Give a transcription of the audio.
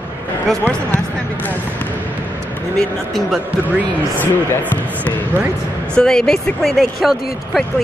It was worse than last time because they made nothing but threes. Dude, that's insane. Right? So they basically killed you quickly.